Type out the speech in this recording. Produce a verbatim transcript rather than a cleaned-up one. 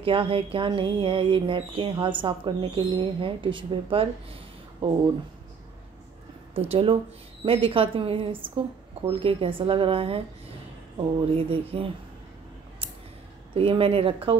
क्या है क्या नहीं है। ये नैपकिन हाथ साफ करने के लिए है, टिश्यू पेपर। और तो चलो मैं दिखाती हूँ इसको खोल के कैसा लग रहा है। और ये देखिए, तो ये मैंने रखा।